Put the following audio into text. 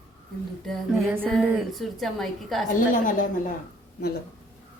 എന്തുട്ടാ? റീൽസ് പിടിച്ച അമ്മായിക്ക് കാശ്. അല്ലല്ല, നല്ല നല്ല നല്ലത്.